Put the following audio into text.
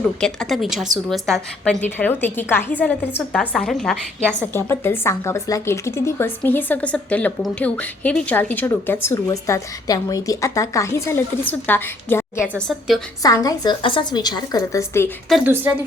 डोक्यात आता विचार सुरू असतात, पण ती ठरवते की काही झालं तरी सुद्धा सारंगला या सगळ्याबद्दल सांगावंच लागेल. किती दिवस मी हे सगळं सत्य लपवून ठेवू, हे विचार तिच्या डोक्यात सुरू असतात. त्यामुळे ती आता काही झालं तरी सुद्धा याचं सत्य सांगायचं असाच विचार करत असते. तर दुसऱ्या दिवशी.